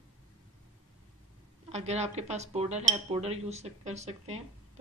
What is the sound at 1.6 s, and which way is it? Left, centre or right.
Speech, centre.